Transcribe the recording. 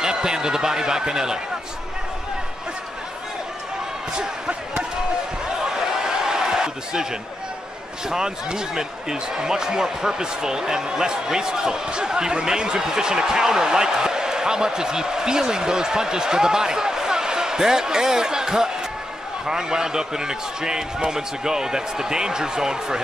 Left hand to the body by Canelo. The decision. Khan's movement is much more purposeful and less wasteful. He remains in position to counter like How much is he feeling those punches to the body? That and Khan wound up in an exchange moments ago. That's the danger zone for him.